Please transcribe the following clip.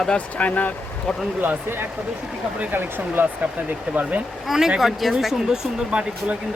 Others China কটনগুলো আছে, এক কথায় সুতি কাপড়ের কালেকশনগুলো আজকে আপনি দেখতে পারবেন। অনেক গর্জিয়াস। খুবই সুন্দর সুন্দর বাটিকগুলো কিন্তু।